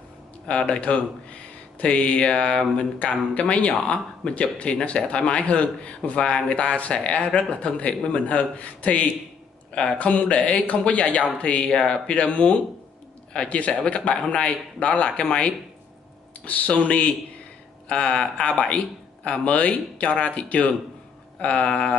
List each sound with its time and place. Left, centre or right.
0.5 s a man's voice: left
17.8 s a man's voice: centre